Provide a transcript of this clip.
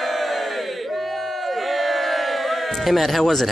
Hey Matt, how was it?